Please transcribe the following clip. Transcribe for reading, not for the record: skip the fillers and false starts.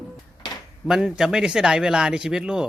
มันจะไม่ได้เสียดายเวลาในชีวิตลูก